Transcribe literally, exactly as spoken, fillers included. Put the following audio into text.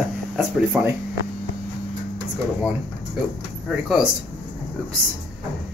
That's pretty funny. Let's go to one. Oh, already closed. Oops.